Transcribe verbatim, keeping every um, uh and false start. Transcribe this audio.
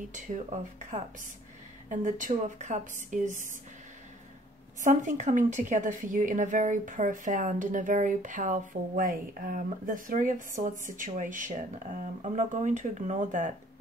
Two of Cups. And the Two of Cups is something coming together for you in a very profound, in a very powerful way. Um, the Three of Swords situation, um, I'm not going to ignore that.